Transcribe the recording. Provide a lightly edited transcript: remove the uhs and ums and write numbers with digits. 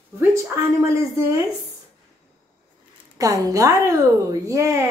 Which animal is this? Kangaroo. Yes.